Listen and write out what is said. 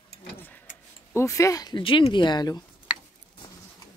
وفيه الجين ديالو.